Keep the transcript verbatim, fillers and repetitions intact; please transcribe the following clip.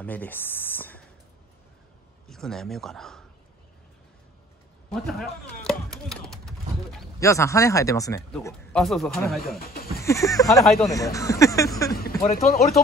ダメです。行くのやめようかな。ヤーさん、羽生えてますね。どこ？あ、そうそう、羽生えてる。羽生えとんねん、これ。俺と、俺と。